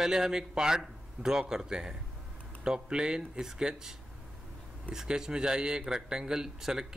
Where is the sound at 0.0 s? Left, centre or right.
Centre.